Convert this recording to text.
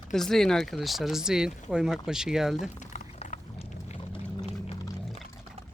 Hızlı in arkadaşlar, hızlı in. Oymakbaşı geldi.